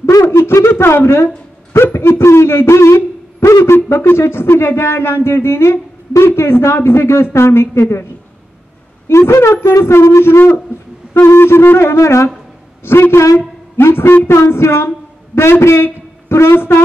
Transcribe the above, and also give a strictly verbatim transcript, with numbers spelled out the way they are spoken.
Bu ikili tavrı tıp etiğiyle değil, politik bakış açısıyla değerlendirdiğini bir kez daha bize göstermektedir. İnsan hakları savunuculuğu, savunucuları olarak şeker, yüksek tansiyon, böbrek, prostat,